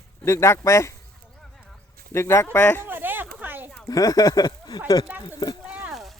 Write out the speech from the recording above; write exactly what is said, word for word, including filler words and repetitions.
ดึกดักไป ดึกดักไป นึงละเด้ข่อยข่อยดังตัวนึงแล้ว